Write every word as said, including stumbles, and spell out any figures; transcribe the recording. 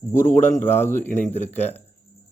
குருவுடன் ராகு இணைந்திருக்க.